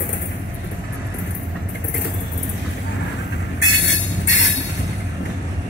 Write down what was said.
(no speech)